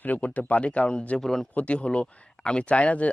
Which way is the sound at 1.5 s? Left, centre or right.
Left.